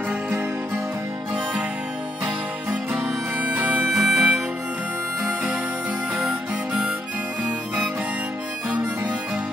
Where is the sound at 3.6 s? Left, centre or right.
Right.